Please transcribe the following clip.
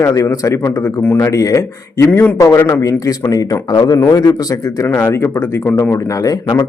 அதை வந்து சரி பண்ணுறதுக்கு முன்னாடியே இம்யூன் பவரை நம்ம இன்க்ரீஸ் பண்ணிக்கிட்டோம். அதாவது நோய் எதிர்ப்பு சக்தி திறனை அதிகப்படுத்தி கொண்டோம் அப்படின்னாலே நமக்கு